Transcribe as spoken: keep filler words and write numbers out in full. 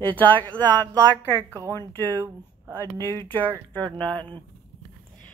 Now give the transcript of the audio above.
It's like, not like I'm going to a new church or nothing.